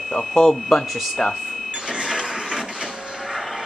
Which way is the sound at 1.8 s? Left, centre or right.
Right.